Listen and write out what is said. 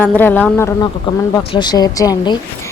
అందరూ ఎలా ఉన్నారో నాకు కామెంట్ బాక్స్లో షేర్ చేయండి.